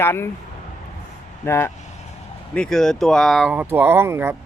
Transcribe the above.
ชั้น นะ นี่คือตัวถั่วห้องครับ